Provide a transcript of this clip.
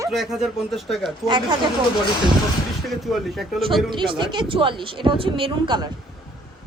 1050 টাকা, 44 পর্যন্ত body size, 36 থেকে 44। একটা হলো মেরুন কালার। 36 থেকে 44। এটা হচ্ছে মেরুন কালার।